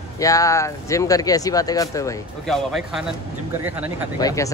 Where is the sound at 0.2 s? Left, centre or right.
Centre.